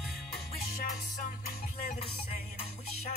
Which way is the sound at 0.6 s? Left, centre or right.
Left.